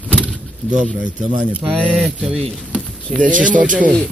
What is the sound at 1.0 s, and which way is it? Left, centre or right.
Speech, right.